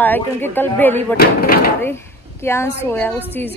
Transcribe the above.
है, क्योंकि कल बेली बटी थी हमारी, क्या सोया उस चीज़।